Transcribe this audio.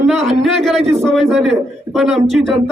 त्यांना अन्याय करायची सवय झाली, पण आमची जनता.